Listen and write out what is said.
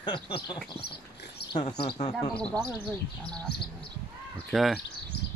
Der må gå bare rundt den her turen. Ok.